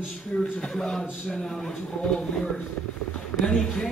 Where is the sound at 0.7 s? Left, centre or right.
Centre.